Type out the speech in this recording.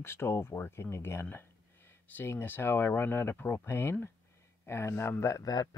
Stove working again. Seeing as how I run out of propane, and I'm that